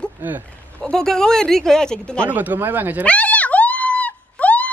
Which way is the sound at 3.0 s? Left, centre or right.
Centre.